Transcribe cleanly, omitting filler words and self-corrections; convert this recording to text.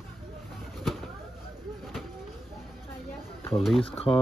Police car.